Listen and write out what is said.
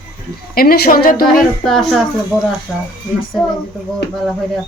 এমনি সঞ্জয় তুমি তো আশা আছে, বড় আশা, আমার ছেলে যদি বড় ভালো হয়ে।